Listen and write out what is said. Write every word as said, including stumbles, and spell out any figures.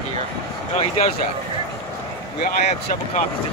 Here. No, he does that. We, I have several copies.